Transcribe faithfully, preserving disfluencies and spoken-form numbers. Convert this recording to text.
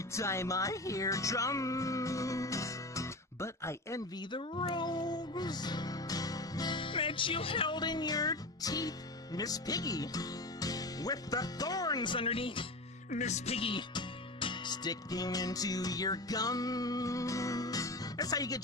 Time I hear drums, but I envy the robes that you held in your teeth, Miss Piggy, with the thorns underneath, Miss Piggy, sticking into your gums. That's how you get.